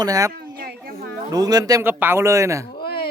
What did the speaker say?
นะครับ ดูเงินเต็มกระเป๋าเลยนะ